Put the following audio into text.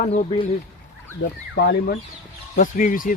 One who built the parliament. First we visit.